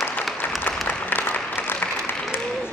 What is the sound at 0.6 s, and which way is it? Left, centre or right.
Applause, left.